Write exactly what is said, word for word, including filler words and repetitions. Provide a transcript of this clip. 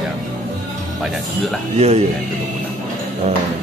Yang banyak juga lah. Ya, ya. Yang ke dua puluh enam. Ha.